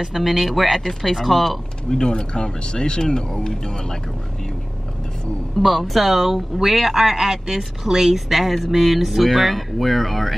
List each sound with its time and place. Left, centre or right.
0.0 s speech: centre
0.7 s speech: centre
2.0 s speech: left
5.6 s speech: centre